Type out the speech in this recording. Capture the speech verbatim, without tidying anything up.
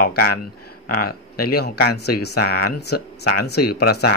การ ในเรื่องของการสื่อสารสารสื่อประสาท